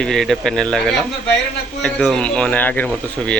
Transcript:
এটা প্যানেল লাগালাম, একদম মানে আগের মতো ছবি।